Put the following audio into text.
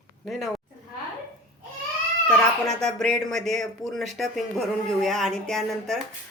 नाही ना. तर आपण आता ब्रेडमध्ये पूर्ण स्टफिंग भरून घेऊया आणि त्यानंतर.